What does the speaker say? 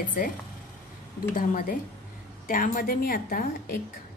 दुधामध्ये. त्यामध्ये मी आता एक